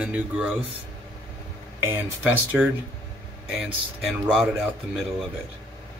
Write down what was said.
New growth and festered and rotted out the middle of it.